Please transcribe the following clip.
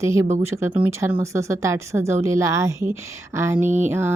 हे बघू शकता तुम्ही, छान मस्त असं ताट सजवलेलं आहे आणि.